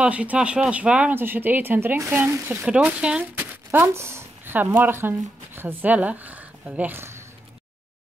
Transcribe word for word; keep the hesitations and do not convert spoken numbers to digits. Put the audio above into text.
Is die tas wel zwaar, want er zit eten en drinken, er zit cadeautje in. Want ik ga morgen gezellig weg.